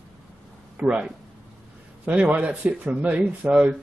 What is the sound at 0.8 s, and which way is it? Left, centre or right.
Speech, centre.